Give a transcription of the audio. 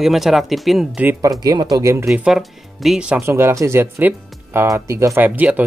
Bagaimana cara aktifin driver game atau game driver di Samsung Galaxy Z Flip 3 5G atau